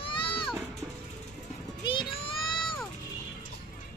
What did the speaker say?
Veeru.